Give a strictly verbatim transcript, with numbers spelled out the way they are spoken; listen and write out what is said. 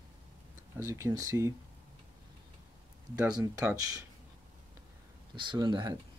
As you can see, it doesn't touch the cylinder head.